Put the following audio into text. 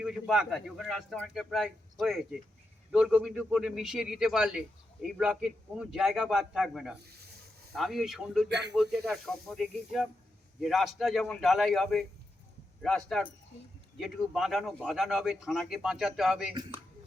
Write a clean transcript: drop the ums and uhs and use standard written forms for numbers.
কিছু বাঁক আছে, ওখানে রাস্তা অনেকটা প্রায় হয়েছে। দোলগোবিন্দপুরে মিশিয়ে দিতে পারলে এই ব্লকের কোনো জায়গা বাদ থাকবে না। আমি ওই সৌন্দর্যায়ন বলতে একটা স্বপ্ন দেখিয়েছিলাম যে রাস্তা যেমন ঢালাই হবে, রাস্তার যেটুকু বাঁধানো বাঁধানো হবে, থানাকে বাঁচাতে হবে।